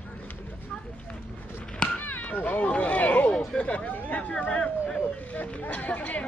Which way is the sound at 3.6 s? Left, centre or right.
Left.